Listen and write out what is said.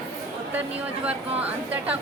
ఉత్తర నియోజకవర్గం అంతటా.